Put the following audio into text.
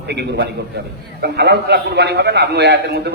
থেকে কুরবানি করতে হবে। কারণ হালাল ছাড়া কুরবানি হবে না। আপনি ওই আয়াতের মধ্যে।